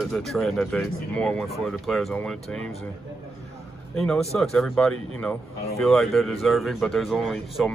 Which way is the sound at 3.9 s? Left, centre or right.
Centre.